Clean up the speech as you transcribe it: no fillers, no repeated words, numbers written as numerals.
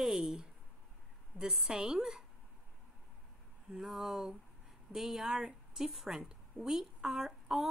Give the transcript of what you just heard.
They the same? No, they are different. We are all.